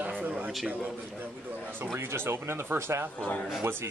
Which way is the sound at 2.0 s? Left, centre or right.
Right.